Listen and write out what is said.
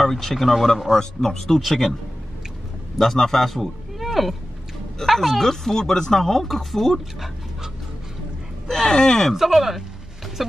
Curry chicken or whatever, or no, stewed chicken. That's not fast food. No. It's good food, but it's not home cooked food. Damn. So hold on. So.